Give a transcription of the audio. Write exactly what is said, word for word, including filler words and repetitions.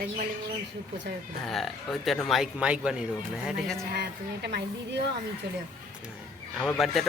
মালিক মতন শুধু প্রচার করে। হ্যাঁ, ওই তো একটা মাইক মাইক বানিয়ে দেবো ওখানে। হ্যাঁ, ঠিক আছে। হ্যাঁ, তুমি একটা মাইক দিয়ে দিও, আমি চলে যাবো। হ্যাঁ, আমার বাড়িতে একটা।